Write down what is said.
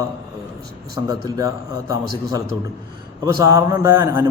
സംഘത്തിന്റെ താമസിക്കുന്ന സ്ഥലത്തോട്ട്. അപ്പോൾ സാറിനുണ്ടായ